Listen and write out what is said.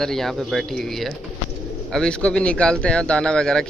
यहाँ पे बैठी हुई है। अब इसको भी निकालते हैं, दाना वगैरह।